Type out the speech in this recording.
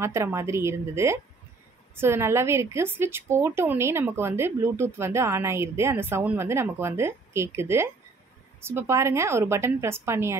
மாற்றுற மாதிரி இருந்தது. ஸோ அது நல்லாவே இருக்குது. ஸ்விட்ச் போட்ட உடனே நமக்கு வந்து ப்ளூடூத் வந்து ஆன் ஆயிடுது. அந்த சவுண்ட் வந்து நமக்கு வந்து கேட்குது. ஸோ இப்போ பாருங்கள், ஒரு பட்டன் ப்ரெஸ் பண்ணியாச்சு.